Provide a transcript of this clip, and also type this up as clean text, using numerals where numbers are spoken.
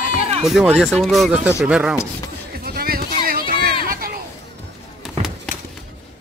Últimos 10 segundos de este primer round. Otra vez, otra vez, otra vez, remátalo.